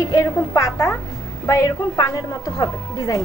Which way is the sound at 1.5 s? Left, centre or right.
Left.